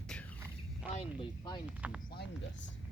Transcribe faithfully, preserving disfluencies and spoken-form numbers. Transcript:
Fine ভাই, fine fine গাছ।